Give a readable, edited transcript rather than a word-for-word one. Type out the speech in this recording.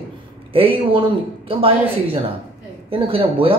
A1은 마이너스 1이잖아. 네. 얘는 그냥 뭐야?